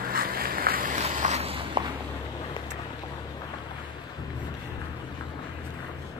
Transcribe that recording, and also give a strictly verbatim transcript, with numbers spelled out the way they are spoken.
(no speech)